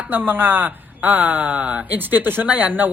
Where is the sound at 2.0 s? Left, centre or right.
Right.